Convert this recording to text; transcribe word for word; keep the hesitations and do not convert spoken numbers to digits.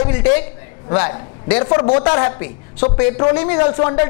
Will take V A T. Therefore, both are happy. So petroleum is also under.